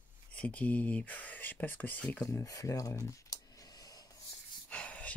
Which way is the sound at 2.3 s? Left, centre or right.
Left.